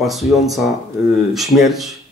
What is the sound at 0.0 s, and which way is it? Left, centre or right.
Speech, centre.